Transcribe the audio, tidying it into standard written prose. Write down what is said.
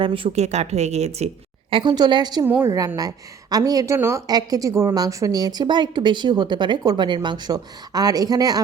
আমি শুকিয়ে কাঠ হয়ে গিয়েছি। এখন চলে আসছি মূল রান্নায়। আমি এর জন্য 1 কেজি গরুর মাংস নিয়েছি, বা একটু বেশি হতে পারে কোরবানির মাংস। আর এখানে